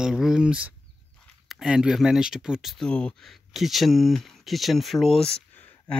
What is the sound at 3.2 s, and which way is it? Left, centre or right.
Speech, centre.